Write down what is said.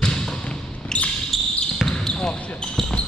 Oh, shit.